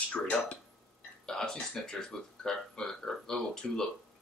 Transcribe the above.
Straight up. I've seen snifters with a curve, a little tulip.